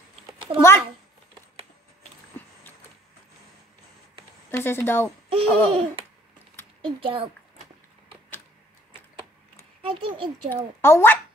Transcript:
What? This is dope. Oh. It's joke. I think it's joke. Oh, what?